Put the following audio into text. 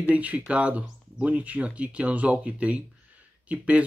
Identificado, bonitinho aqui, que anzol que tem, que peso.